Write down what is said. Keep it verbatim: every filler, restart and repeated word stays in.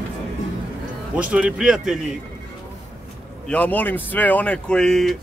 Poštovani prijatelji, ja molim sve one koji